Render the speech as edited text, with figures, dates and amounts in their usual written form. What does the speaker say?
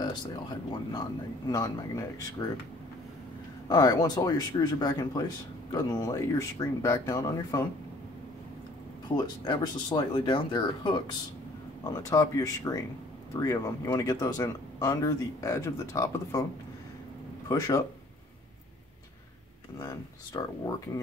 S. They all had one non-magnetic screw. Alright, once all your screws are back in place, go ahead and lay your screen back down on your phone. Pull it ever so slightly down. There are hooks on the top of your screen, three of them. You want to get those in under the edge of the top of the phone. Push up, and then start working.